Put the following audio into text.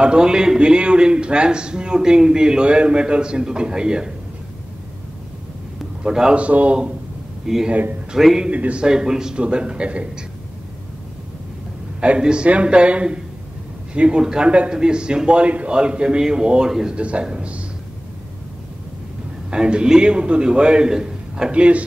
Not only believed in transmuting the lower metals into the higher, but also he had trained disciples to that effect. At the same time, he could conduct the symbolic alchemy over his disciples and leave to the world at least.